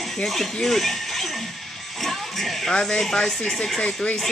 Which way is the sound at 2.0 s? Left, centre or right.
Centre.